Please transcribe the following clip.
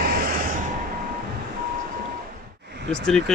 इस तरीके।